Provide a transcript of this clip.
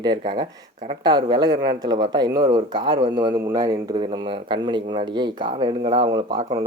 இருக்காங்க. கரெக்டாக அவர் விலகுற நேரத்தில் பார்த்தா இன்னொரு ஒரு கார் வந்து வந்து முன்னாடி நின்றுது நம்ம கண்மணிக்கு முன்னாடியே. காரை எடுங்கடா, அவங்கள பார்க்கணும்டா.